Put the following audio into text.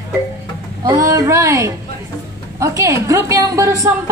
Alright. Okey, grup yang baru sampai.